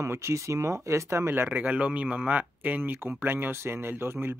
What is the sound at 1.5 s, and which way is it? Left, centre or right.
Speech, right.